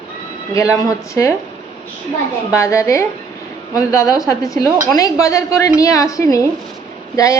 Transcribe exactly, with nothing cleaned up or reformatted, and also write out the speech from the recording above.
গেলাম হচ্ছে বাজারে, আমাদের দাদাও সাথে ছিল। অনেক বাজার করে নিয়ে আসিনি, যাই।